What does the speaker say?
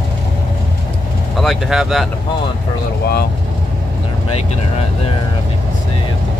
I like to have that in the pond for a little while. They're making it right there, if you can see at the